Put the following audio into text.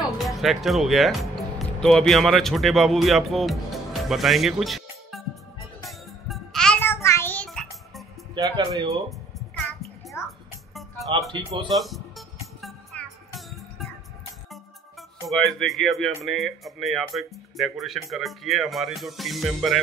Fracture हो गया है। तो अभी हमारा छोटे बाबू भी आपको बताएंगे कुछ। हेलो गाइस, क्या कर रहे हो आप? ठीक हो सब? तो गाइस देखिए, अभी हमने अपने यहाँ पे डेकोरेशन कर रखी है। हमारे जो टीम मेंबर हैं।